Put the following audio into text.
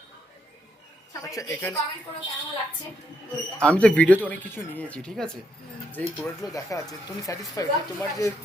সবাই আচ্ছা, কমেন্ট করো কেমন লাগছে। আমি তো ভিডিওতে অনেক কিছু নিয়েছি, ঠিক আছে? যে প্রোডাক্টগুলো দেখা যাচ্ছে, তুমি স্যাটিসফাইড যে তোমার যে